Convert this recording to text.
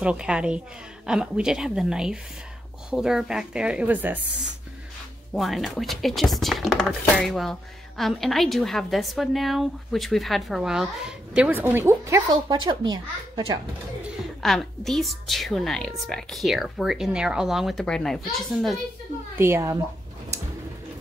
Little caddy. We did have the knife holder back there. It was this one, which it just didn't work very well. And I do have this one now, which we've had for a while. There was only, oh, careful, watch out, Mia, watch out. These two knives back here were in there along with the bread knife, which is in the